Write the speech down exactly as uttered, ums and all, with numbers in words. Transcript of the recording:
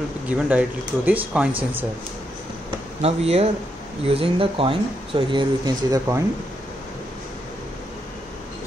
Will be given directly to this coin sensor. Now we are using the coin. So here we can see the coin.